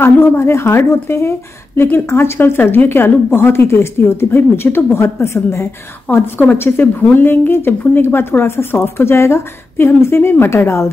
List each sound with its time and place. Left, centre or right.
0.0 s a woman's voice: left